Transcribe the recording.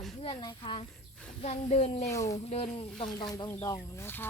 เพื่อนนะคะกัปตันเดินเร็วเดินดองดองดองดองนะคะ